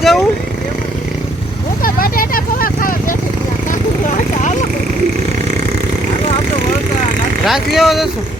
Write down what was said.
જવું? હું તો બટેટા પૌવા ખાવા બેઠી છું. હાલો. રાખ લેવો જશું.